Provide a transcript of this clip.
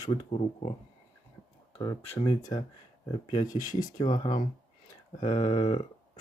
Швидку руку. От, пшениця 5,6 кг.